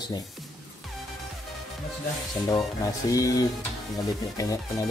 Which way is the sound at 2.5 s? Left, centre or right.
Centre.